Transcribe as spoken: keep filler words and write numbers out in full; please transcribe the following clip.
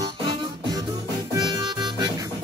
(no speech)